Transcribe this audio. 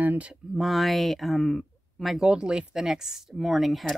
my gold leaf the next morning had